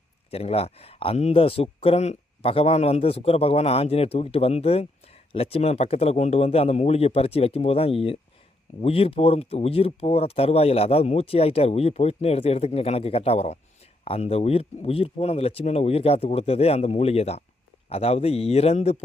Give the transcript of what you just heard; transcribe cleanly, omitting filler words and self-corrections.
சரிங்களா? அந்த சுக்கிரன் பகவான் வந்து சுக்கிர பகவான் ஆஞ்சநேயர் தூக்கிட்டு வந்து லட்சுமணன் பக்கத்தில் கொண்டு வந்து அந்த மூலிகை பறித்து வைக்கும்போது தான் உயிர் போகிற தருவாயில், அதாவது மூச்சு ஆகிட்டார், உயிர் போயிட்டுன்னு எடுத்துக்கங்க, கணக்கு கரெக்டாக வரும். அந்த உயிர் போன அந்த லட்சுமணனை உயிர் காத்து கொடுத்ததே அந்த மூலிகை தான். அதாவது இறந்து.